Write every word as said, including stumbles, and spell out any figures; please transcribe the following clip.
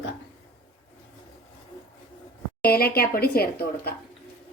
ഏലക്കാപ്പൊടി ചേർത്ത് കൊടുക്കാം.